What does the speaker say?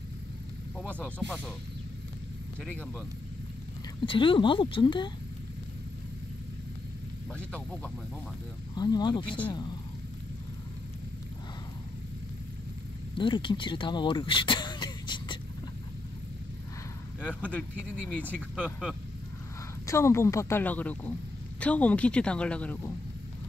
뽑아서 쏟아서 재래기 한번. 재래기도 맛 없던데? 맛있다고 보고 한번 해보면 안 돼요? 아니, 맛 없어요. 너를 김치를 담아버리고 싶다. 진짜. 여러분들 피디님이 지금 처음 보면 밥 달라 그러고, 처음 보면 김치 담글라 그러고.